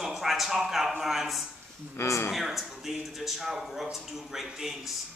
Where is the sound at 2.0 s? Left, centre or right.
Left.